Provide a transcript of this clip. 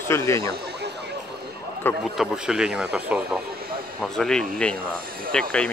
Все Ленин. Как будто бы все Ленин это создал. Мавзолей Ленина. Библиотека.